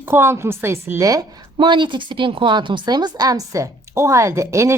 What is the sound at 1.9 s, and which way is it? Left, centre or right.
A woman's voice, right.